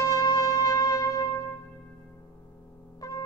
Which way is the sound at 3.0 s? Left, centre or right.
Left.